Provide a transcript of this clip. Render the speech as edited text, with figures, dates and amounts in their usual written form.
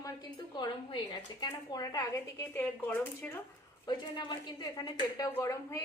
আমার কিন্তু গরম হয়ে গেছে, কেন কড়াটা আগে থেকেই তেল গরম ছিল, ওই জন্য আমার কিন্তু এখানে তেলটাও গরম হয়ে।